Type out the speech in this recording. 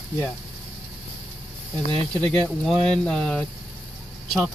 Yeah. And then can I get one chocolate?